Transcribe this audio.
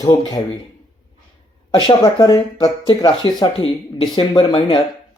झोप घ्यावी. अशा प्रकारे प्रत्येक राशीसाठी डिसेंबर महिन्यात.